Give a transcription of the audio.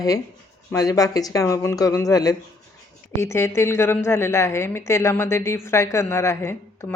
आहे. माझे बाकीचे कामं पण करून झालेत. इथे तेल गरम झालेलं आहे. मी तेलामध्ये डीप फ्राय करणार आहे. तुम्हाला.